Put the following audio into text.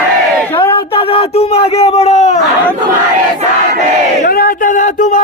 शरद दादा, तुम आगे बढ़ो. शरद दादा, तुम.